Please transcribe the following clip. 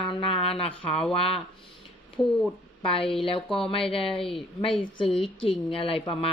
นานะคะว่า พูดไปแล้วก็ไม่ได้ไม่ซื้อจริงอะไรประมาณ